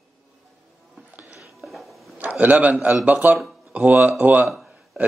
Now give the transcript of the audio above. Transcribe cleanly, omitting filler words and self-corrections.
لبن البقر هو.